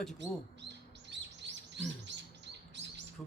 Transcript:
가지고.